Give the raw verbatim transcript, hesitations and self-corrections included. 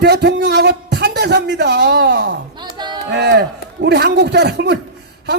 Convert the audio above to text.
대통령하고 탄대사입니다. 맞아요. 예, 우리 한국 사람은.